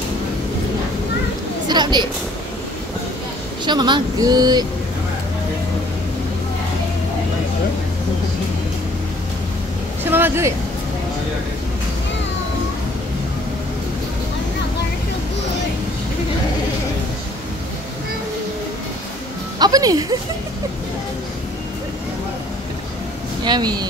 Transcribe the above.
Sedap, dek. Show mama good. Show mama good. I'm not gonna show good. Apa ni? Yummy.